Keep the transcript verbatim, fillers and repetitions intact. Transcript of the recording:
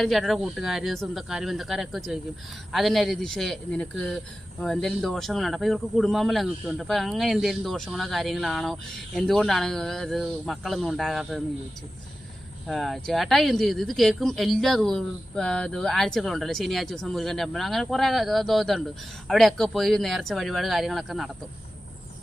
ചേട്ടയുടെ കൂട്ടുകാർ, സ്വന്തക്കാർ, ബന്ധക്കാരൊക്കെ ചോദിക്കും, അതെന്നെ രതീഷേ നിനക്ക് എന്തെങ്കിലും ദോഷങ്ങളുണ്ട്? അപ്പോൾ ഇവർക്ക് കുടുംബാമ്പലം ഉണ്ട്. അപ്പോൾ അങ്ങനെ എന്തെങ്കിലും ദോഷങ്ങളോ കാര്യങ്ങളാണോ, എന്തുകൊണ്ടാണ് അത് മക്കളൊന്നും ഉണ്ടാകാത്തതെന്ന് ചോദിച്ചു. ചേട്ടായി എന്ത് ചെയ്തു, ഇത് കേൾക്കും എല്ലാ ആഴ്ചകളുണ്ടല്ലോ, ശനിയാഴ്ച ദിവസം മുരുകന്റെ അമ്പലം, അങ്ങനെ കുറേ ഇതുണ്ട്, അവിടെയൊക്കെ പോയി നേർച്ച വഴിപാട് കാര്യങ്ങളൊക്കെ നടത്തും.